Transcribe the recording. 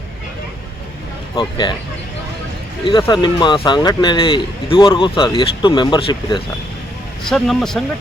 Okay, ಈಗ sir, ನಿಮ್ಮ ಸಂಘಟನೆಯಲ್ಲಿ ಇದುವರೆಗೂ ಸರ್ ಎಷ್ಟು ಮೆಂಬರ್ಶಿಪ್ ಇದೆ ಸರ್? ಸರ್, ನಮ್ಮ ಸಂಘಟನೆ.